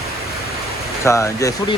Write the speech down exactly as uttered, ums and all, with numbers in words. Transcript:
자, 이제 수리.